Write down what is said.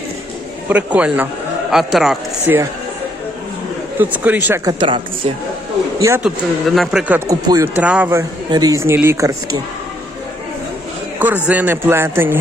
Прикольна атракція. Тут скоріше як атракція. Я тут, наприклад, купую трави різні лікарські, корзини плетені.